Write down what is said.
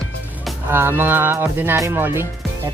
Mga ordinary molly.